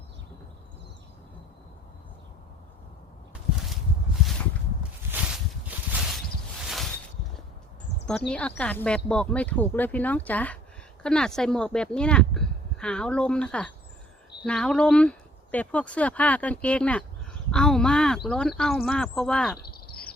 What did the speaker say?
ตอนนี้อากาศแบบบอกไม่ถูกเลยพี่น้องจ๋าขนาดใส่หมวกแบบนี้น่ะ หนาวลมนะคะ หนาวลม แต่พวกเสื้อผ้ากางเกงน่ะ เอ้ามากร้อนเอ้ามาก เพราะว่า